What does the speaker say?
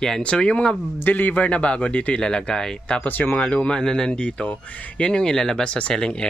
Yan. So, yung mga deliver na bago dito ilalagay. Tapos yung mga luma na nandito, yan yung ilalabas sa selling area.